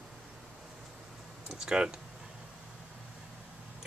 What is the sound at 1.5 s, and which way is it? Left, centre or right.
Speech, centre.